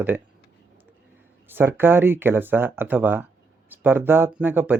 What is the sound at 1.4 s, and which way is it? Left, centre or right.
Speech, centre.